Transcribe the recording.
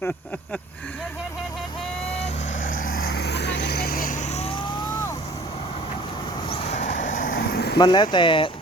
เห็ด เห็ด เห็ด เห็ด เห็ด ทำไมไม่เป็นเห็ดละโงก มันแล้วแต่